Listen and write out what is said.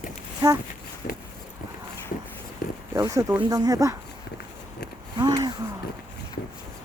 자, 여기서도 운동해봐. 아이고.